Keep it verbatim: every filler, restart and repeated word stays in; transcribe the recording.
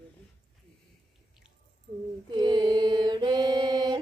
केड़े।